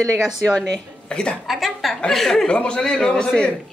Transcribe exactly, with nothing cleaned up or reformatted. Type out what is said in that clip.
Delegaciones. Aquí está. Acá está. Acá está. Lo vamos a leer, lo vamos a leer.